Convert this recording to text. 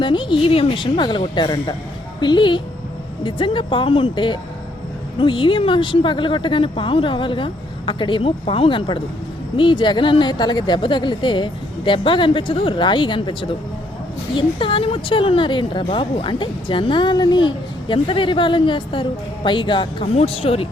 అని EVM machine పగలగొట్టారంట. పిల్లి నిజంగా పాము ఉంటే నువ్వు ఈవీఎం మిషన్ పగలగొట్టగానే పాము రావాలిగా, అక్కడేమో పాము కనపడదు. మీ జగనన్నయ్య తలకి దెబ్బ తగిలితే దెబ్బ కనిపించదు, రాయి కనిపించదు. ఎంత ఆనిముత్యాలు ఉన్నారేంట్రా బాబు! అంటే జనాలని ఎంత వెరివాలం చేస్తారు. పైగా కమోడ్ స్టోరీ.